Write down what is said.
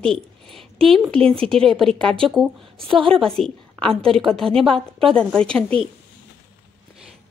Team clean ସିଟିର ଏପରି କାର୍ଯ୍ୟକୁ ସହରବାସୀ ଆନ୍ତରିକ ଧନ୍ୟବାଦ ପ୍ରଦାନ କରିଛନ୍ତି।